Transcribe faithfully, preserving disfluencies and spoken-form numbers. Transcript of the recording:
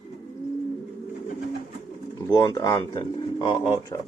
Błąd anten. O, o, trzeba.